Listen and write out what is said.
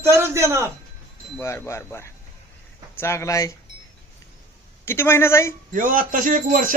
तरच देणार. बर बर बर चांगला आहे. किती महिन्याचा आहे? ह्यो आत्ताशी एक वर्ष.